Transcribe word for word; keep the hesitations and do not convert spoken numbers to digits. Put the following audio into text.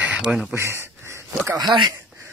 Bueno, pues toca bajar.